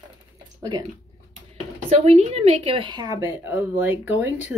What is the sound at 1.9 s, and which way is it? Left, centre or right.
A woman's voice, right.